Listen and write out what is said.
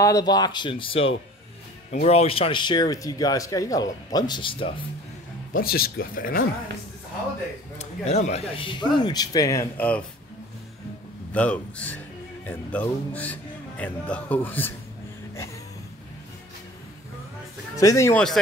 Of auctions, so, and we're always trying to share with you guys. Yeah, you got a bunch of stuff, and I'm a huge fan of those and those and those. So anything you want to say?